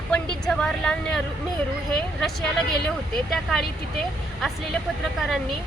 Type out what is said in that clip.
पंडित जवाहरलाल नेहरू हे रशियाला गेले होते. त्या काळी तिथे असलेल्या पत्रकारांनी.